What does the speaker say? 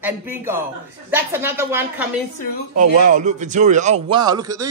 And bingo. That's another one coming through. Oh, wow. Look, Victoria. Oh, wow. Look at these.